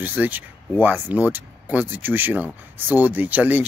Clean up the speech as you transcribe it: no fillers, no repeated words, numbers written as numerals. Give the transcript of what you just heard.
Research was not constitutional, so they challenged.